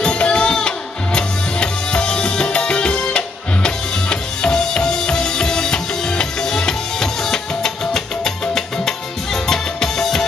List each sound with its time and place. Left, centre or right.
0.0 s music: centre